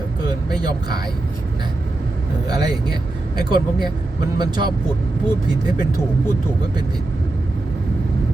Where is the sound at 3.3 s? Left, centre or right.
Centre.